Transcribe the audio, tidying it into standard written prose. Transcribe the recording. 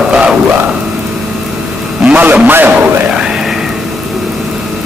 हुआ मलमय हो गया है।